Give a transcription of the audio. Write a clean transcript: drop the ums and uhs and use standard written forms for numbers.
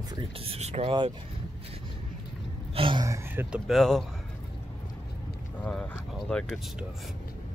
Don't forget to subscribe, hit the bell, all that good stuff.